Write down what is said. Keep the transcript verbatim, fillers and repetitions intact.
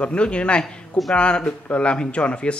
Giọt nước như thế này. Cụm camera được làm hình tròn ở phía.